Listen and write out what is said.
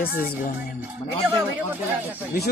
This is one.